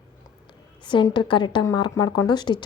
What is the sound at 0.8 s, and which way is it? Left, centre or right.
A woman's voice, centre.